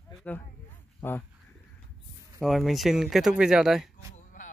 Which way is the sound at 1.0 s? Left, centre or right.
Centre.